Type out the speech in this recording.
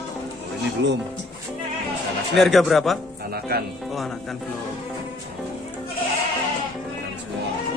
Ini belum. Ini harga berapa? Anakan. Oh, anakan belum. Anakan semua.